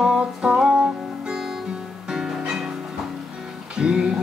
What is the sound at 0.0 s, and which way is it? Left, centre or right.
Music, centre.